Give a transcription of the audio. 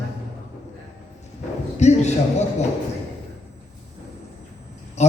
Bir şafak vakti.